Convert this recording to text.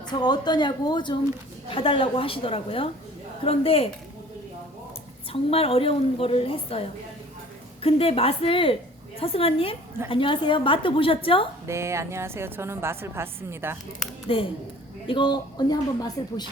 저거 어떠냐고 좀 봐달라고 하시더라고요. 그런데 정말 어려운 거를 했어요. 근데 맛을 서승아님 안녕하세요. 맛도 보셨죠? 네, 안녕하세요. 저는 맛을 봤습니다. 네. 이거 언니 한번 맛을 보시죠.